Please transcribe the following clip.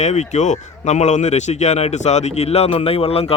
നേവിക്കോ നമ്മളൊന്ന് രക്ഷിക്കാനായിട്ട് സാധിക്കില്ല എന്നുണ്ടെങ്കിൽ വള്ളം.